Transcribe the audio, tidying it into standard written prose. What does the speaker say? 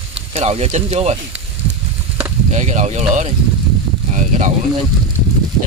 Cái đầu vô chín chú rồi. Cái đầu vô lửa đi. Cái đầu nó thấy.